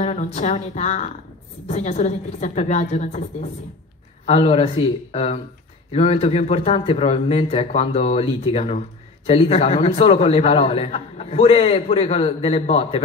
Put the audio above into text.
Non c'è un'età, bisogna solo sentirsi a proprio agio con se stessi. Allora sì, il momento più importante probabilmente è quando litigano. Cioè litigano non solo con le parole, pure con delle botte.